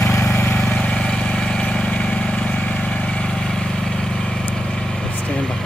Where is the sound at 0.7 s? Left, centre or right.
Left.